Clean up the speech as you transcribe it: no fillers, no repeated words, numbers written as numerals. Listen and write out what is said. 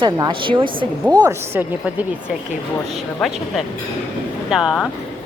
Це наші ось сьогодні. Борщ сьогодні, подивіться, який борщ. Ви бачите? Да.